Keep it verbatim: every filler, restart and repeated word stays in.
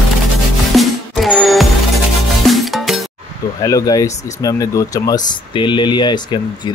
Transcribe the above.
तो hello guys, इसमें हमने दो चम्मच तेल ले लिया है, इसके अंदर जीरा।